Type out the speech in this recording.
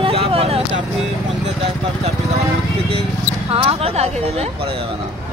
যা পারবে চাপিয়ে 50, যা পারবে চাপিয়ে দেওয়ার থেকে হ্যাঁ করে করা যাবে না।